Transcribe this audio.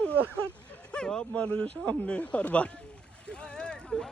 সব মানুষের সামনে আর বাড়ি।